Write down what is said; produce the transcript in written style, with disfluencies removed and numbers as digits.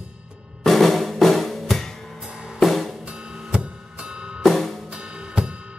(no speech)